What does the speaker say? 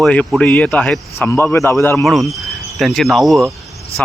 हे पुढे येत आहेत. संभाव्य दावेदार म्हणून त्यांची नावं.